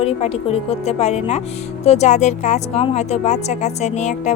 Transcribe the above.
পরিপাটি করে করতে পারে না। তো যাদের কাজ কম, হয়তো বাচ্চা কাচ্চা নিয়ে একটা।